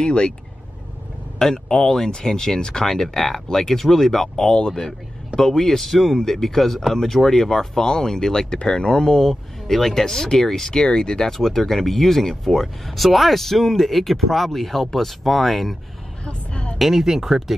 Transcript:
Like an all intentions kind of app. Like it's really about all of it. But we assume that because a majority of our following, they like the paranormal, they like that scary, scary, that that's what they're going to be using it for. So I assume that it could probably help us find anything cryptic.